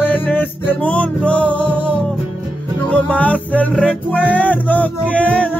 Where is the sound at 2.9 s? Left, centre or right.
Centre.